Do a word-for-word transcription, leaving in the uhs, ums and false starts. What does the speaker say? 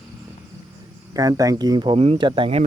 การแต่งกิ่งผมจะแต่งให้มัน